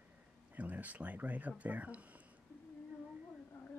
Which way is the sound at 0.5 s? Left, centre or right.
Right.